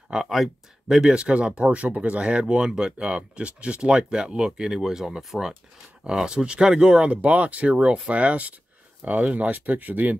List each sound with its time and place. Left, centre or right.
0.1 s speech: centre
1.1 s speech: centre